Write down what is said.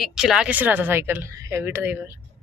चला कैसे रहा था cycle, heavy driver.